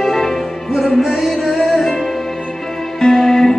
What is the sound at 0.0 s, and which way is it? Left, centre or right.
Music, centre.